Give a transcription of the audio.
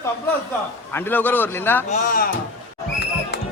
अंडी लवकर उरली ना.